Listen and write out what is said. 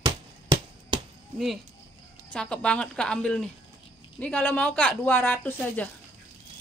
Nih, cakep banget Kak, ambil nih. Ini kalau mau Kak 200 saja.